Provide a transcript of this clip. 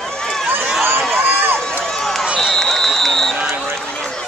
Number 9 right in the